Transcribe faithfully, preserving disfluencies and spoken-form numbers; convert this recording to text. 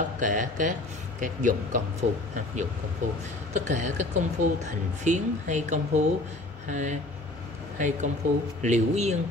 Tất cả các các dụng công phu, ha, dụng công phu, tất cả các công phu thành phiến hay công phu hay, hay công phu liễu yên.